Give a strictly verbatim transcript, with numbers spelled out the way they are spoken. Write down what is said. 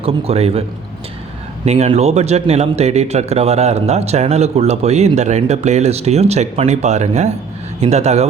குறைவு. நீங்கள் low budget நிலம் தேடிட்டு இருக்கிறவராக இருந்தால் சேனலுக்குள்ளே போய் இந்த ரெண்டு பிளேலிஸ்ட்டையும் செக் பண்ணி பாருங்கள். இந்த தகவல்.